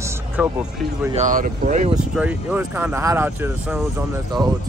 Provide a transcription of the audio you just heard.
Couple people, y'all. The parade was straight. It was kind of hot out here. The sun was on us the whole